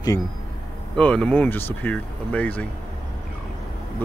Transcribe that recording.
Oh, and the moon just appeared. Amazing.